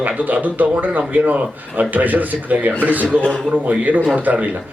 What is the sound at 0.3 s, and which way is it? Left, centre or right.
A man's voice, right.